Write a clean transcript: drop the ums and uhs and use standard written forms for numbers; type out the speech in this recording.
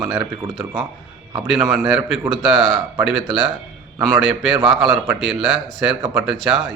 நிரப்பி கொடுத்துருக்கோம். அப்படி நம்ம நிரப்பி கொடுத்த படிவத்தில் நம்மளுடைய பேர் வாக்காளர் பட்டியலில் சேர்க்கப்பட்டுச்சா?